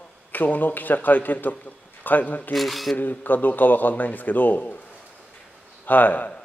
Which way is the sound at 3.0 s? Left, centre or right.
Left.